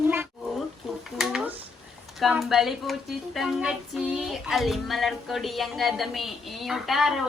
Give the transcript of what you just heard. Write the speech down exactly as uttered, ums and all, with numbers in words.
குக்கு கம்பளி பூச்சி தங்கச்சி அள்ளி மலர் கொடி அங்கதமே. ஒட்டார.